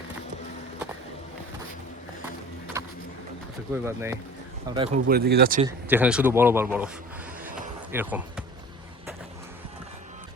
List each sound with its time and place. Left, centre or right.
2.8 s a sound: centre
3.8 s speech: centre; by 5.6 s right
5.6 s a man's voice: centre
7.9 s basketball bounce: centre